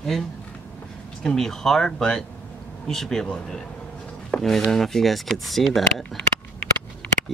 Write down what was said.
In. It's going to be hard, but you should be able to do it. Anyways, I don't know if you guys could see that.